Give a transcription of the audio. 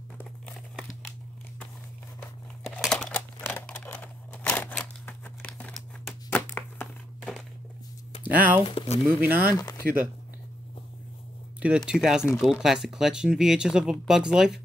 Now, we're moving on to the 2000 Gold Classic Collection VHS of A Bug's Life.